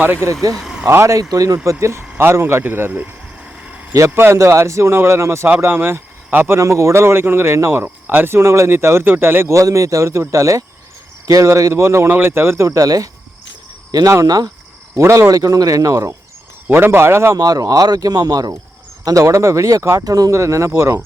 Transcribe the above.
மறைக்கிறதுக்கு ஆடை தொழில்நுட்பத்தில் ஆர்வம் காட்டுகிறார்கள். எப்போ அந்த அரிசி உணவுகளை நம்ம சாப்பிடாம அப்போ நமக்கு உடல் உழைக்கணுங்கிற எண்ணம் வரும். அரிசி உணவுகளை நீ தவிர்த்து விட்டாலே, கோதுமையை தவிர்த்து விட்டாலே, கேழ்வரகு இது போன்ற உணவுகளை தவிர்த்து விட்டாலே என்ன ஆகும்னா உடல் உழைக்கணுங்கிற எண்ணம் வரும். உடம்பு அழகாக மாறும், ஆரோக்கியமாக மாறும். அந்த உடம்பை வெளியே காட்டணுங்கிற நினைப்பு வரும்.